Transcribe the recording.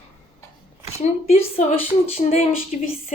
Şimdi bir savaşın içindeymiş gibi.